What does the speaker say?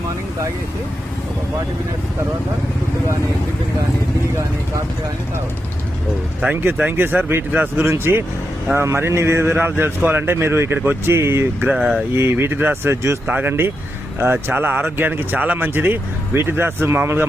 Morning తాగేసి ఒక 40 minutes తర్వాత ఫుడ్ కానీ, టిఫిన్ కానీ, టీ కానీ, కాఫీ కానీ తాగవచ్చు. Thank you, thank you sir. Wheat grass గురించి మరిన్ని వివరాలు తెలుసుకోవాలంటే మీరు ఇక్కడికి వచ్చి ఈ wheat grass juice తాగండి. చాలా ఆరోగ్యానికి చాలా మంచిది. వీట్ గ్రాస్ మామూలుగా.